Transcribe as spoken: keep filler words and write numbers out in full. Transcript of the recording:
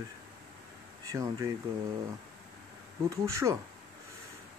像这个路透社。